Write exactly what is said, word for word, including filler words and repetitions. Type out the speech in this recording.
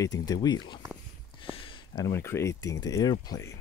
Creating the wheel and when creating the airplane.